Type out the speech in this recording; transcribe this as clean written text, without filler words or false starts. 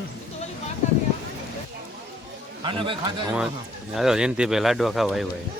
જયંતિભાઈ લાડવા ખાવા આવ્યા.